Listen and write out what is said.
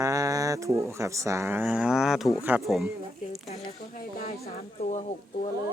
ธุครับ สาธุครับผม เจอกันแล้วก็ให้ได้สามตัวหกตัวเลย